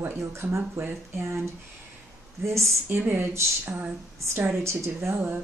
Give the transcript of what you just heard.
What you'll come up with. And this image started to develop.